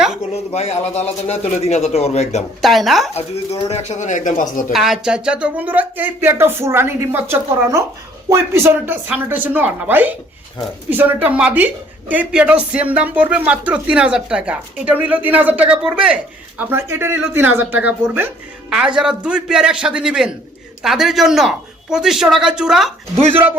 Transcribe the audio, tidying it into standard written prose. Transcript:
যদি কোনো ভাই আলাদা আলাদা না তাহলে 3000 টাকা পড়বে একদম। তাই না? আর যদি দুটোটা একসাথে না একদম 5000 টাকা। আচ্ছা আচ্ছা, তো বন্ধুরা এই পেয়ারটা ফুল রানিং ডিম বাচ্চা করানো। ওই পিছনেরটা সামনেটা হচ্ছে নর না ভাই? হ্যাঁ। পিছনেরটা মাদি। এই পেয়ারটাও সেম দাম পড়বে মাত্র 3000 টাকা। এটা নিলেও 3000 টাকা পড়বে আপনার, এটা নিলেও 3000 টাকা পড়বে। আর যারা দুই পেয়ার একসাথে নেবেন তাদের জন্য 2500 টাকা জোড়া, দুই জোড়া।